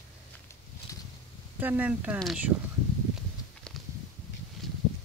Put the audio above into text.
T'as même pas un jour.